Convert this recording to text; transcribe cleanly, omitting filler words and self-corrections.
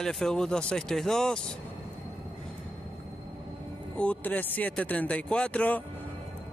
LFU 2632, U3734.